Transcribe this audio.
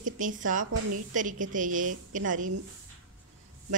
कितनी साफ़ और नीट तरीके से ये किनारी।